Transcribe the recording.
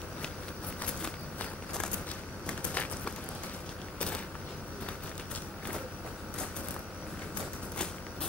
(no speech)